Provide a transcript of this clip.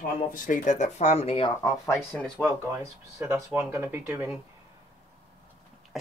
Time obviously that family are facing as well, guys. So that's why I'm going to be doing a